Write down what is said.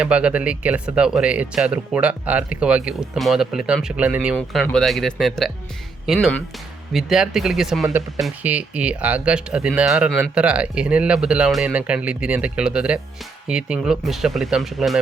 ಭಾಗದಲ್ಲಿ ಕೆಲಸದ ಹೊರೆ ಹೆಚ್ಚಾದರೂ ಕೂಡ ಆರ್ಥಿಕವಾಗಿ ಉತ್ತಮವಾದ ಫಲಿತಾಂಶಗಳನ್ನು ನೀವು ಕಾಣ್ಬೋದಾಗಿದೆ ಸ್ನೇಹಿತರೆ. ಇನ್ನು ವಿದ್ಯಾರ್ಥಿಗಳಿಗೆ ಸಂಬಂಧಪಟ್ಟಂತೆ ಈ ಆಗಸ್ಟ್ 16ರ ನಂತರ ಏನೆಲ್ಲ ಬದಲಾವಣೆಯನ್ನು ಕಾಣಲಿದ್ದೀರಿ ಅಂತ ಕೇಳೋದಾದರೆ, ಈ ತಿಂಗಳು ಮಿಶ್ರ ಫಲಿತಾಂಶಗಳನ್ನು.